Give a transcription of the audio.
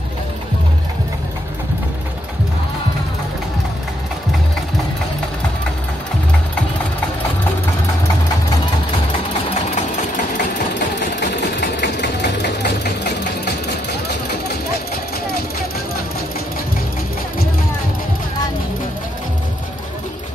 (no speech)